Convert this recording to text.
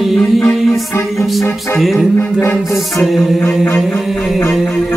She sleeps in the sand.